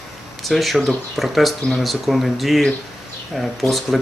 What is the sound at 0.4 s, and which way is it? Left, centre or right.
Speech, centre.